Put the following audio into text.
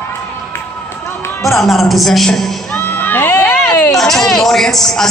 But I'm not a possession. Hey! I told the audience, I